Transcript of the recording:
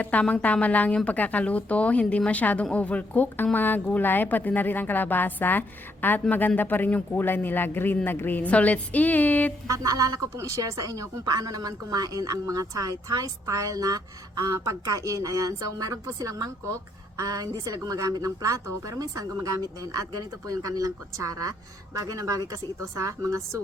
Tamang-tama lang yung pagkakaluto, hindi masyadong overcook ang mga gulay, pati na rin ang kalabasa, at maganda pa rin yung kulay nila, green na green. So let's eat! At naalala ko pong i-share sa inyo kung paano naman kumain ang mga Thai style na pagkain. Ayan. So meron po silang mangkok. Hindi sila gumagamit ng plato, pero minsan gumagamit din. At ganito po yung kanilang kutsara. Bagay na bagay kasi ito sa mga soup.